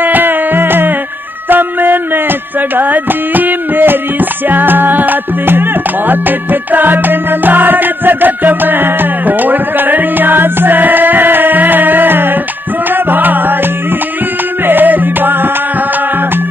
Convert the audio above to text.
तमने चढ़ा दी मेरी स्यात। मात पिता बिन लाड जगत में कौन करणिया से। सुन भाई मेरी बात।